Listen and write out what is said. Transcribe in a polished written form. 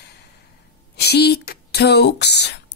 She talks.